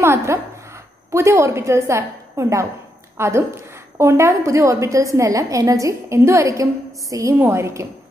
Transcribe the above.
മാത്രം പുതിയ ഓർബിറ്റൽസ് ഉണ്ടാവും. അതും ഉണ്ടാകുന്ന പുതിയ ഓർബിറ്റൽസിനെല്ലാം എനർജി എന്തുമായിരിക്കും? സെയിമും ആയിരിക്കും.